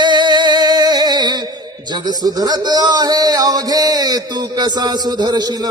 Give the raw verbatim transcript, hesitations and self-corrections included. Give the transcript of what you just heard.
जग सुधरत आहे अवघे, तू कसा सुधरशील?